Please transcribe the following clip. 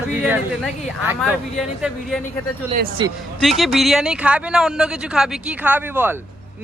বিরিয়ানিতে নাকি? আমার বিরিয়ানিতে বিরিয়ানি খেতে চলে এসেছি। তুই কি বিরিয়ানি খাবি না অন্য কিছু খাবি? কি খাবি বল?